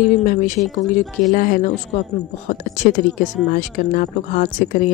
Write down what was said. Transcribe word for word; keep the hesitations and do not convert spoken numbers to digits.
भी मैं हमेशा ही कहूँगी जो केला है ना उसको आपने बहुत अच्छे तरीके से मैश करना है। आप लोग हाथ से करें।